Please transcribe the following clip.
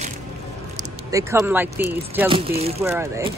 They come like these jelly beans. Where are they?